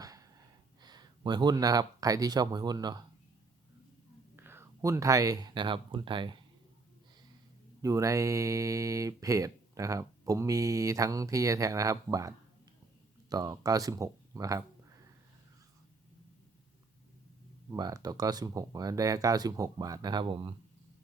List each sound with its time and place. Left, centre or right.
0.0 s gasp: centre
0.8 s speech: centre
4.4 s speech: centre
7.8 s speech: centre
13.3 s speech: centre
17.7 s speech: centre